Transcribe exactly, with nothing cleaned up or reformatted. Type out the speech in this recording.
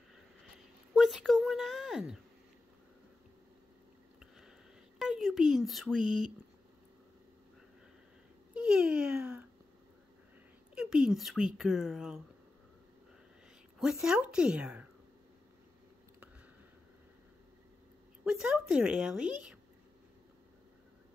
What's going on? Are you being sweet? Yeah. You being sweet girl. What's out there? What's out there, Allie?